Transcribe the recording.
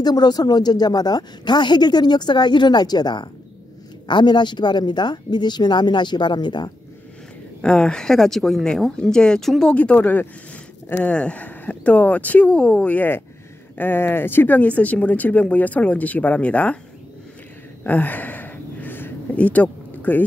믿음으로 손을 얹은 자마다 다 해결되는 역사가 일어날지어다. 아멘 하시기 바랍니다. 믿으시면 아멘 하시기 바랍니다. 해가 지고 있네요. 이제 중보기도를 또 치유에 질병이 있으신 분은 질병 부위에 손을 얹으시기 바랍니다. 이쪽.